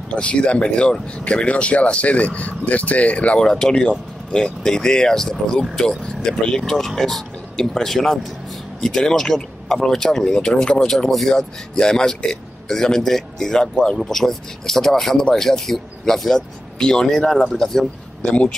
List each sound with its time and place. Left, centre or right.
0.1 s speech: left
3.3 s speech: centre
18.2 s speech: centre